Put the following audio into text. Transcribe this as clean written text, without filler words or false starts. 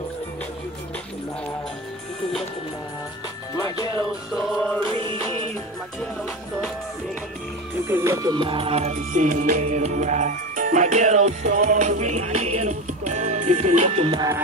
You can look at my, my ghetto story, my ghetto story. You can look at my, you see them ready to ride. My ghetto story. You can look at my.